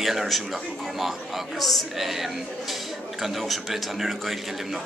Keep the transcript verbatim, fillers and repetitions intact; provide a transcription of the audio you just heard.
Eile ar siúl acu chomh maith agus gan dabht ar bith tá an oiread Gaeilge Luimneach.